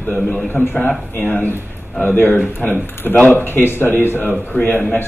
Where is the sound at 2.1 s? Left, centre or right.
Left.